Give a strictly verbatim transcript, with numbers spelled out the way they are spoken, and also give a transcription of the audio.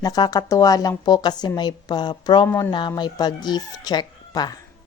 Nakakatuwa lang po kasi may pa-promo na, may pa-gift check pa.